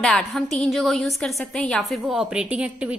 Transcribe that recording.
That हम तीन जगह यूज कर सकते हैं, या फिर वो ऑपरेटिंग एक्टिविटी।